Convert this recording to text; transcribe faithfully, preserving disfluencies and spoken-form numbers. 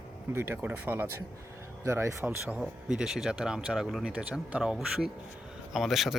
দুইটা করে ফল আছে। যারা এই ফল সহ বিদেশি জাতের আম চারাগুলো নিতে চান, তারা অবশ্যই আমাদের সাথে।